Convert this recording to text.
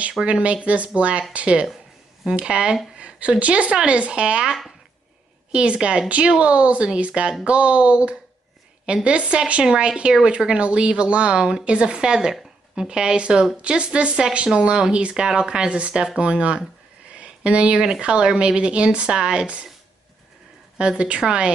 We're going to make this black too. Okay? So just on his hat, he's got jewels and he's got gold. And this section right here, which we're going to leave alone, is a feather. Okay, so just this section alone, he's got all kinds of stuff going on. And then you're going to color maybe the insides of the triangle.